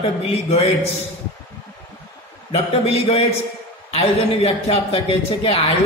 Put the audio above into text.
બિલી ગોએટ્સ. Doctor બિલી ગોએટ્સ આયોજનની વ્યાખ્યા આપતા કહે છે કે.